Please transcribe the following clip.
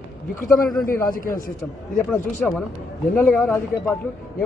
వికృతమైనటువంటి రాజకీయ సిస్టమ్ ఇది ఎప్పుడైనా చూసినా మనం? జనరల్గా రాజకీయ పార్టీలు.